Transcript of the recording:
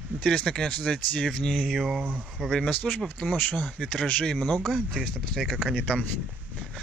Интересно, конечно, зайти в нее во время службы, потому что витражей много. Интересно посмотреть, как они там.